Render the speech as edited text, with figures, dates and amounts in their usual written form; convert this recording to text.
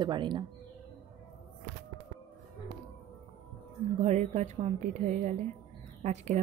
পারি না। ঘরের কাজ কমপ্লিট হয়ে গেলে আজকের।